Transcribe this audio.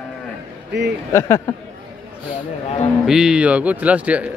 Di Iya, aku jelas dia.